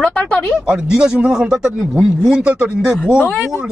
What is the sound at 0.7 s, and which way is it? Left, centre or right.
Speech, centre.